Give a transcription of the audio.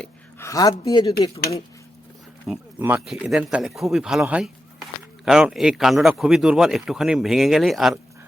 হাত দিয়ে যদি একটুখানি মাখিয়ে দেন তাহলে খুবই ভালো হয়, কারণ এই কাণ্ডটা খুবই দুর্বল, একটুখানি ভেঙে গেলেই আর।